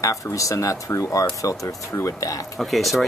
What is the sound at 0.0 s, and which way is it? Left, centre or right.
Speech, left.